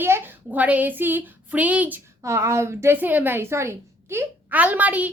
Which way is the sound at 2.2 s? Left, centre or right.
Right.